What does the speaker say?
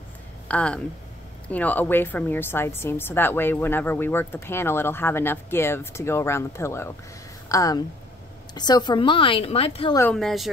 You know, away from your side seam, so that way whenever we work the panel, it'll have enough give to go around the pillow. So for mine, my pillow